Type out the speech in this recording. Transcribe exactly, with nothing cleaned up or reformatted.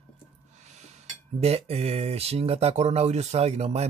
で、えー、新型コロナウイルス騒ぎの前。